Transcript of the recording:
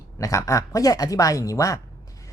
นะครับอ่ะพ่อใหญ่อธิบายอย่างนี้ว่า